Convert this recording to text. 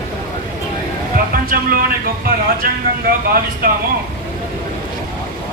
ప్రపంచంలోని గొప్ప రాజ్యాంగంగా భావిస్తాము.